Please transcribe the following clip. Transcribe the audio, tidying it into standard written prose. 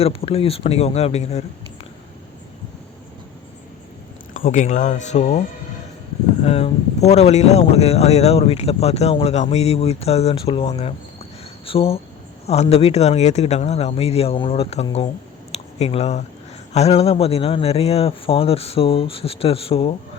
பொருளை யூஸ் பண்ணிக்கோங்க அப்படிங்கிறாரு. ஓகேங்களா? ஸோ போகிற வழியில் அவங்களுக்கு அது ஏதாவது ஒரு வீட்டில் பார்த்து அவங்களுக்கு அமைதி உரித்தாகன்னு சொல்லுவாங்க. ஸோ அந்த வீட்டுக்காரங்க ஏற்றுக்கிட்டாங்கன்னா அந்த அமைதி அவங்களோட தங்கும். ஓகேங்களா? அதனால தான் பார்த்தீங்கன்னா நிறையா ஃபாதர்ஸோ சிஸ்டர்ஸோ.